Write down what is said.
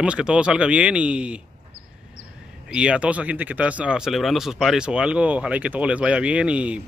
Esperemos que todo salga bien y a toda esa gente que está celebrando sus parties o algo, ojalá y que todo les vaya bien y